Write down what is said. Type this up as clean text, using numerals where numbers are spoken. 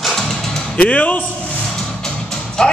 Heels.